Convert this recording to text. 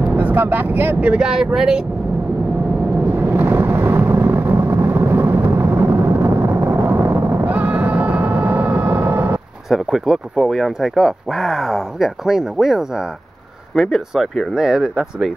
Does it come back again? Here we go, ready? Let's have a quick look before we take off. Wow, look how clean the wheels are. A bit of soap here and there, but that's to be